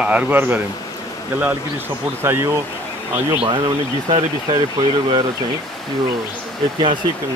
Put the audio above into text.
हारगुहार गऱ्यौँ, यसलाई अलिकति सपोर्ट चाहियो, यो भएन भने बिस्तारै बिस्तारै पहिरो गएर चाहिँ यो ऐतिहासिक।